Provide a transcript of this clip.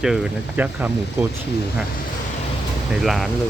จอนะจ๊ะขาหมูโกชิวฮะ ในร้านเลย